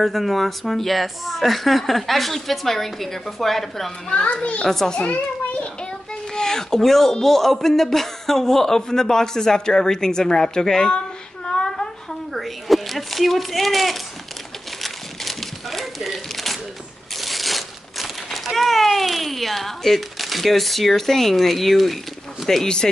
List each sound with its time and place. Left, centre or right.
0.0 s speech: centre
4.1 s a child's voice: left
4.6 s speech: centre
4.9 s a child's voice: left
6.3 s speech: centre
11.4 s a sound: centre
12.4 s speech: centre
14.8 s crumpling: centre
22.5 s speech: centre